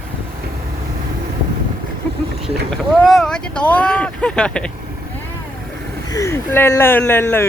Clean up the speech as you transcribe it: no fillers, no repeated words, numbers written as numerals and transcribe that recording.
โอ้ย จะตก เล่นเลย เล่นเลย